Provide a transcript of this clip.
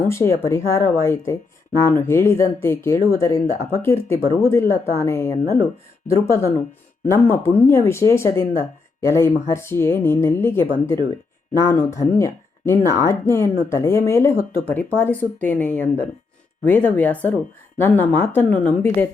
ಸಂಶಯ ಪರಿಹಾರವಾಯಿತೆ? ನಾನು ಹೇಳಿದಂತೆ ಕೇಳುವುದರಿಂದ ಅಪಕೀರ್ತಿ ಬರುವುದಿಲ್ಲ ತಾನೇ ಎನ್ನಲು ದ್ರುಪದನು, ನಮ್ಮ ಪುಣ್ಯ ವಿಶೇಷದಿಂದ ಎಲೈ ಮಹರ್ಷಿಯೇ, ನೀನೆಲ್ಲಿಗೆ ಬಂದಿರುವೆ? ನಾನು ಧನ್ಯ. ನಿನ್ನ ಆಜ್ಞೆಯನ್ನು ತಲೆಯ ಮೇಲೆ ಹೊತ್ತು ಪರಿಪಾಲಿಸುತ್ತೇನೆ ಎಂದನು. ವೇದವ್ಯಾಸರು, ನನ್ನ ಮಾತನ್ನು ನಂಬಿದೆ.